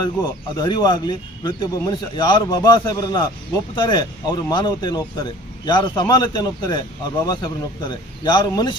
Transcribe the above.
ಅದು ಅರಿವಾಗಲಿ. ಪ್ರತಿಯೊಬ್ಬ ಮನುಷ್ಯ ಯಾರು ಬಾಬಾ ಸಾಹೇಬರನ್ನ ಒಪ್ತಾರೆ, ಅವರು ಮಾನವತೆಯನ್ನು ಒಪ್ತಾರೆ. ಯಾರು ಸಮಾನತೆಯನ್ನು ಒಪ್ತಾರೆ, ಅವ್ರು ಬಾಬಾ ಸಾಹೇಬರನ್ನ ಒಪ್ತಾರೆ. ಯಾರು ಮನುಷ್ಯ.